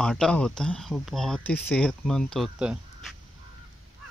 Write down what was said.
आटा होता है वो बहुत ही सेहतमंद होता है।